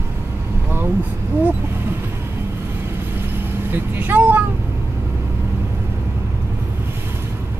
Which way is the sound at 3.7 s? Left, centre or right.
Right.